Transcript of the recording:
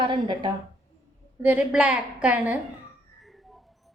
ഉണ്ട് കേട്ടോ. ഇതൊരു ബ്ലാക്കാണ്.